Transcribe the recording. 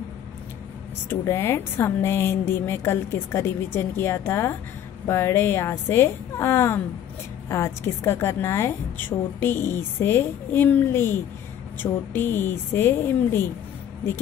Students, हमने हिंदी में कल किसका रिवीजन किया था? बड़े आ से आम। आज किसका करना है? छोटी ई से इमली। छोटी ई से इमली। देखिए।